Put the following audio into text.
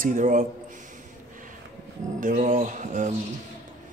See, there are.